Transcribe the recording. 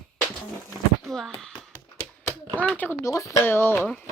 우와. 아, 조금 녹았어요.